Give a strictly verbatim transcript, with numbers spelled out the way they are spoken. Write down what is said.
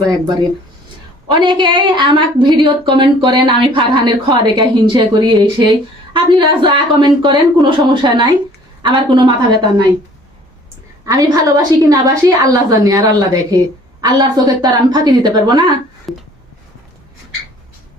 একবারে। অনেকেই আমাক ভিডিও কমেন্ট করেন আমি ফারহানের খাওয়া দেখে হিংসা করি এই সেই। আপনারা যা কমেন্ট করেন কোনো সমস্যা নাই, আমার কোনো মাথা ব্যথা নাই। আমি ভালোবাসি কি না বাসি আল্লাহ জানে আর আল্লাহ দেখে। আল্লাহর চোখের তার আমি ফাঁকি দিতে পারবো না।